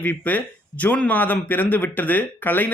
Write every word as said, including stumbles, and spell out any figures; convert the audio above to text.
அறிவிப்பு. ஜூன் மாதம் பிறந்து விட்டது. கலைஞர்.